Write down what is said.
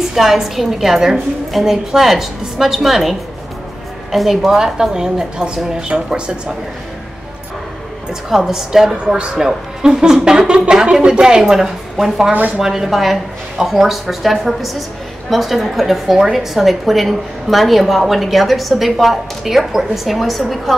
These guys came together and they pledged this much money and they bought the land that Tulsa International Airport sits on. It's called the Studhorse Note. Back in the day when farmers wanted to buy a horse for stud purposes, most of them couldn't afford it, so they put in money and bought one together. So they bought the airport the same way. So we call